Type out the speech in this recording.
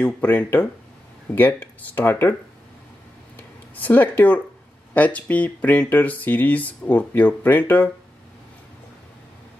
New printer, get started. Select your HP printer series or your printer.